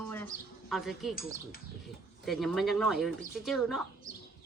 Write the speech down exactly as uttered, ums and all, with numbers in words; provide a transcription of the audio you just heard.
เอาตะกี้กูแต่ยังมันยังน้อยมันไปจื้อเนาะ.